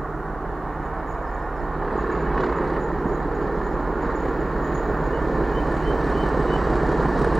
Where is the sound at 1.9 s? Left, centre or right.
Centre.